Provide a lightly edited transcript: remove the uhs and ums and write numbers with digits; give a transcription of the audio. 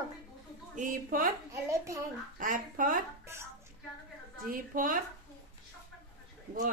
E for elephant. F for G for goat.